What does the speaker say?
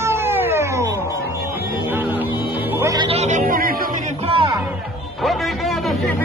Obrigado, Polícia Militar! Obrigado,